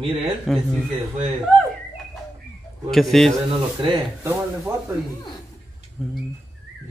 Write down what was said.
Mire él, que sí se fue. Porque que sí. Tal vez no lo cree. Tómale foto y.